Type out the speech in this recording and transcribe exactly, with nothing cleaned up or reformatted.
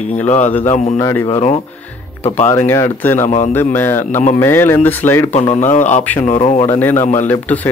இருக்கீங்களோ அதுதான் முன்னாடி வரும். இப்போ பாருங்கள், அடுத்து நம்ம வந்து மே நம்ம மேலேருந்து ஸ்லைட் பண்ணோன்னா ஆப்ஷன் வரும். உடனே நம்ம லெஃப்ட் சைடு.